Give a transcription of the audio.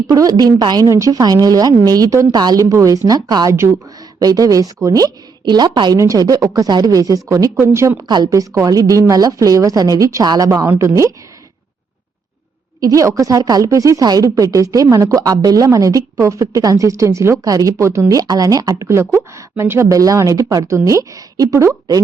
ఇప్పుడు దీనిపైనుంచి ఫైనల్గా నెయ్యితో తాలింపు వేసిన కాజు అయితే వేసుకొని ఇలా పైనుంచి అయితే ఒక్కసారి వేసేసుకొని కొంచెం కలిపేసుకోవాలి. దీనివల్ల ఫ్లేవర్స్ అనేది చాలా బాగుంటుంది. ఇది ఒక్కసారి కలిపేసి సైడ్కి పెట్టేస్తే మనకు ఆ బెల్లం అనేది పర్ఫెక్ట్ కన్సిస్టెన్సీలో కరిగిపోతుంది. అలానే అటుకులకు మంచిగా బెల్లం అనేది పడుతుంది. ఇప్పుడు